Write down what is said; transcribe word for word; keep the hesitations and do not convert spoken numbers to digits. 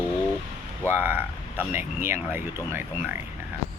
รู้ว่าตำแหน่งเงี่ยงอะไรอยู่ตรงไหนตรงไหนนะฮะ